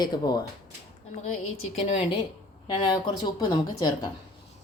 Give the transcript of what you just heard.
പോവാം. നമുക്ക് ഈ ചിക്കന് വേണ്ടി കുറച്ച് ഉപ്പ് നമുക്ക് ചേർക്കാം.